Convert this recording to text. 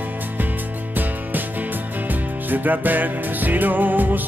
C'est à peine si l'on